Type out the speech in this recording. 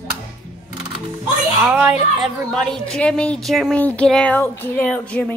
Oh, yeah. All right, everybody, Jimmy, Jimmy, get out, get out, Jimmy.